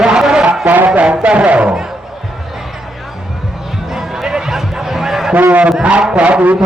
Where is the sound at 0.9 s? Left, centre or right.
Right.